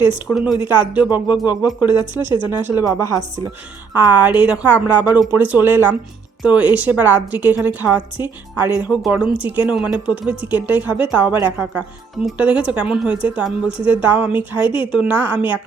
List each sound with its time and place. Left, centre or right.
0.3 s a woman's voice: centre
1.9 s speech: centre
2.5 s a woman's voice: centre
14.6 s speech: centre
14.9 s a woman's voice: centre